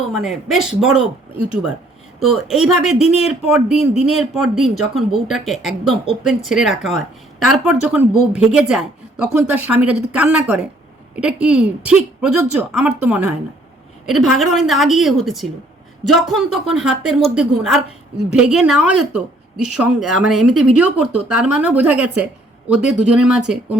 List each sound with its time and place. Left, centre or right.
0.1 s speech: centre
3.0 s speech: left
3.2 s speech: centre